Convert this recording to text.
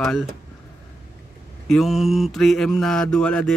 Yung 3M na dual adhesive.